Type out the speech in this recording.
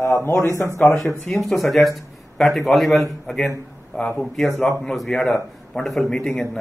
More recent scholarship seems to suggest Patrick Olivelle, again, whom P.S. Locke knows, we had a wonderful meeting in